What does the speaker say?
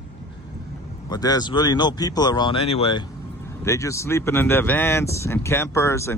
But there's really no people around anyway. They just sleeping in their vans and campers and